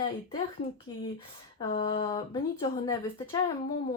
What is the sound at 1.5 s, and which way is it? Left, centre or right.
Speech, centre.